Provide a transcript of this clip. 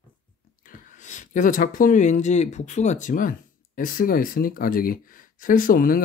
그래서 작품이 왠지 복수 같지만 s가 있으니까, 아, 저기 셀 수 없는.